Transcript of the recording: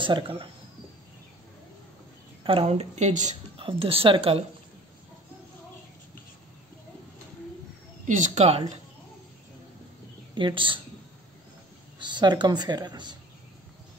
Circle, around edge of the circle is called its circumference.